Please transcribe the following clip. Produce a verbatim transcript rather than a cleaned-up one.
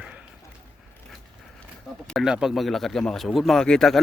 Na pag maglakad ka, mga kasugod, makakita ka.